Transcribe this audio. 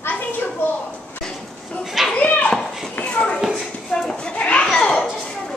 I think you're wrong.